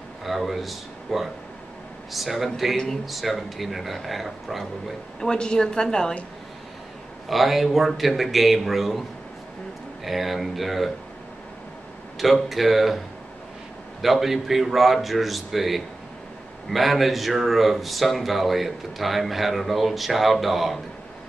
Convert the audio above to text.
I was, what, 17, 17 and a half probably. And what did you do in Sun Valley? I worked in the game room and took W.P. Rogers, the manager of Sun Valley at the time, had an old chow dog.